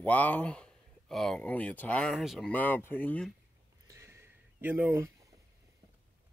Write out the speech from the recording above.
While on your tires, in my opinion. You know,